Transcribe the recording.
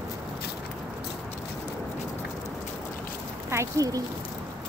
Bye, cutie.